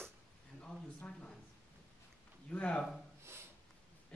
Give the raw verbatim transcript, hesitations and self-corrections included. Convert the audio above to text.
And all your sidelines. You have.